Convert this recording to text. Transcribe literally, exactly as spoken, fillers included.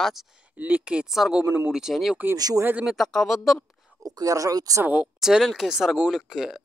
اللي كيتسرقوا من موريتانيا وكيمشيو لهاد المنطقة بالضبط وكيرجعوا يتصبغوا. مثلا كيسرقوا لك.